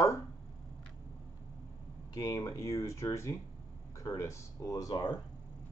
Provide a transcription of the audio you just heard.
Game used jersey, Curtis Lazar.